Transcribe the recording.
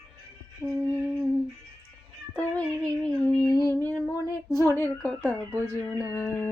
তুমি মনের কথা বোঝো না।